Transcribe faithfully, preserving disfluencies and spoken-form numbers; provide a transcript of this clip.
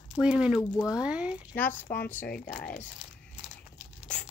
Wait a minute, what? Not sponsored, guys.